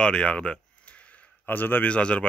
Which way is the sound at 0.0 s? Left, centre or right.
Left.